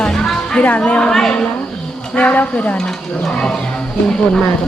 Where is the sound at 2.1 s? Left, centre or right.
Left.